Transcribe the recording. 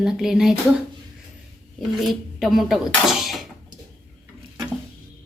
ಎಲ್ಲ ಕ್ಲೀನ್ ಆಯಿತು. ಇಲ್ಲಿ ಟೊಮೊಟೊ ಗೊಜ್ಜು.